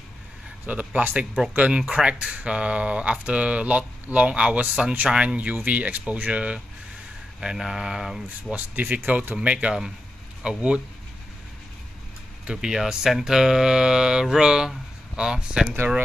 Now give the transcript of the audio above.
So the plastic broken, cracked after long hours sunshine, UV exposure, and it was difficult to make a wood to be a centerer.